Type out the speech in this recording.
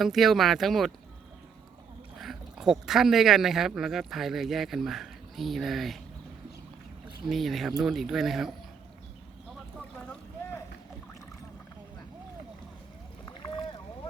ท่องเที่ยวมาทั้งหมด 6 ท่านด้วยกันนะครับ แล้วก็พายเรือแยกกันมา นี่เลย นี่เลยครับนู่นอีกด้วยนะครับ